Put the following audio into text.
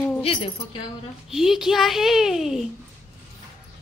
ये देखो क्या हो रहा। ये क्या है?